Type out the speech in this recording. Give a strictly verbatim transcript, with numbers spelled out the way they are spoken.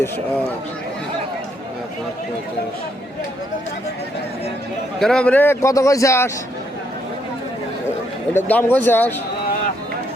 এক লাখ পঁয়ত্রিশ। কেন রে, কত কইছাস? এটার দাম কইছাস?